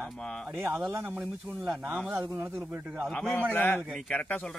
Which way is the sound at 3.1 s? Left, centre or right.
Centre.